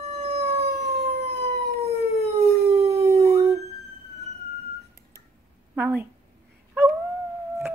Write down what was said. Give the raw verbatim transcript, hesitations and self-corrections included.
Molly.